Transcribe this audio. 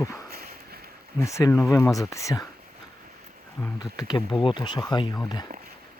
Щоб не сильно вимазатися. Тут таке болото, що хай його де.